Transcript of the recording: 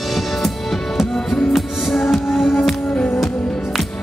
(no speech)